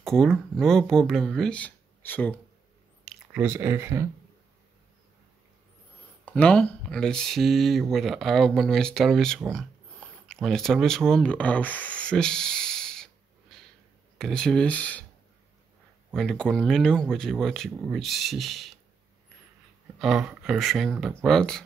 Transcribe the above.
Cool, no problem with this. So close everything. Now let's see what I have when we install this ROM. When you install this ROM, you have this. Can you see this? When you go to menu, what you will see? You have everything like that.